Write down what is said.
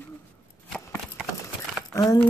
And